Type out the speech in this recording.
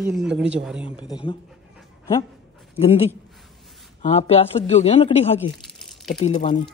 ये लकड़ी चबा रही है यहाँ पे, देखना है गंदी। हाँ प्यास लग गई होगी ना लकड़ी खा के, तो पी ले पानी।